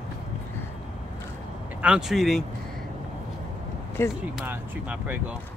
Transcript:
I'm treating. Treat my Prego.